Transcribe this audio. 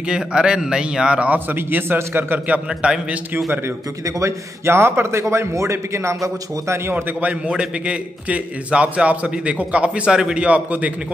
अरे नहीं यार, आप सभी ये सर्च कर करके अपना टाइम वेस्ट क्यों कर रहे हो, क्योंकि देखो भाई यहाँ पर देखो भाई मोड एपीके नाम का कुछ होता नहीं है। और देखो भाई मोड एपीके के हिसाब से आप सभी देखो काफी सारे वीडियो आपको देखने को।